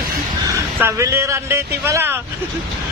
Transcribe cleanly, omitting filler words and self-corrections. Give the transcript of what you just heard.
Sa Biliran Leyte pala.